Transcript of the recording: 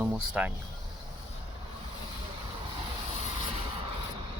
Стані.